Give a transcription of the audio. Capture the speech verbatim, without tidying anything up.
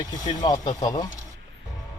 Filmi atlatalım.